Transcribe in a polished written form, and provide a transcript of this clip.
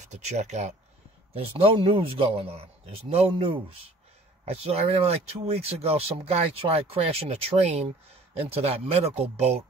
To check out. There's no news going on. There's no news. I remember like 2 weeks ago, some guy tried crashing a train into that medical boat.